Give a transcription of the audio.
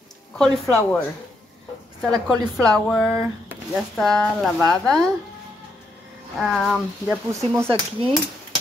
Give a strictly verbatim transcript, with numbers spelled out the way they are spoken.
Cauliflower. Está la cauliflower, ya está lavada. Um, ya pusimos aquí.